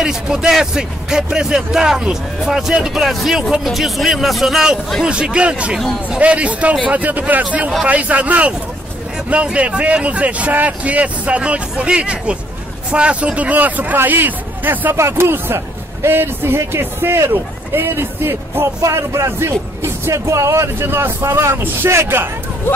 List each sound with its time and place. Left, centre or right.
0.0 s a man's voice: centre
5.0 s a man's voice: centre; by 15.0 s right
15.0 s speech: right